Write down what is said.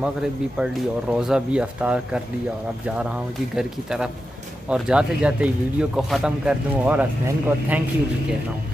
मगरिब भी पढ़ ली और रोज़ा भी अफ्तार कर लिया और अब जा रहा हूँ जी घर की तरफ। और जाते जाते ही वीडियो को ख़त्म कर दूँ और हसनैन को thank you भी कहना हूँ।